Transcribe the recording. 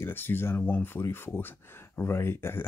That Susanna 144 right?